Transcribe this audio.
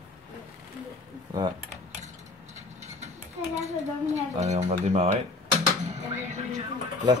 Là. Allez, on va démarrer. Là,